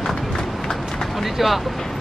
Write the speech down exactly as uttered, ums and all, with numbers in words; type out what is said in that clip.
こんにちは。